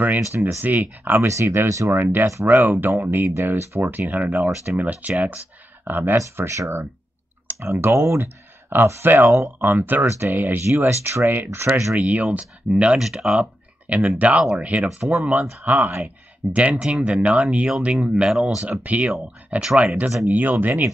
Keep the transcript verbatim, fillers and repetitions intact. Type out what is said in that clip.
Very interesting to see. Obviously, those who are on death row don't need those fourteen hundred dollar stimulus checks. Um, that's for sure. Uh, gold uh, fell on Thursday as U S tre- Treasury yields nudged up and the dollar hit a four-month high, denting the non-yielding metals appeal. That's right. It doesn't yield anything.